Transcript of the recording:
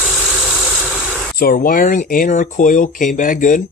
So our wiring and our coil came back good.